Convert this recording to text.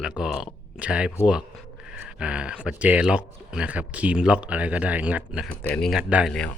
แล้วก็ใช้พวก ประแจล็อกนะครับคีมล็อกอะไรก็ได้งัดนะครับ แต่นี่งัดได้แล้ว